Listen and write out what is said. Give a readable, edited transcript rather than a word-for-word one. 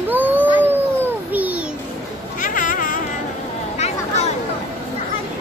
Movies. Santol.